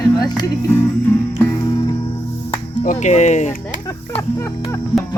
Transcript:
Oke.